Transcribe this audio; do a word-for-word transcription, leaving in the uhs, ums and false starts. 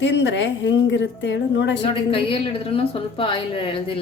ತಿಂದರೆ ಹೆಂಗಿರುತ್ತೆ ಹೇಳು ನೋಡ. ನೋಡಿ, ಕೈಯಲ್ಲಿ ಹಿಡಿದ್ರೂ ಸ್ವಲ್ಪ ಆಯಿಲ್ ಎಳ್ದಿಲ್ಲ.